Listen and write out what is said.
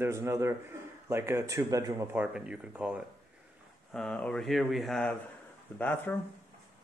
There's another, like a two-bedroom apartment, you could call it. Over here we have the bathroom.